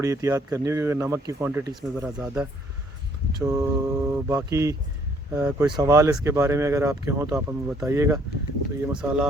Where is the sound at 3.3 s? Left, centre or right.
Centre.